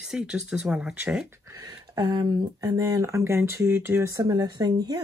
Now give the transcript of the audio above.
See, just as well I check. And then I'm going to do a similar thing here.